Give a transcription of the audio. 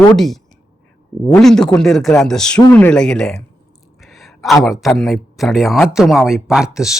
ஓடி ஒளிந்து கொண்டிருக்கிற அந்த சூழ்நிலையிலே அவர் தன்னுடைய ஆத்துமாவை பார்த்து.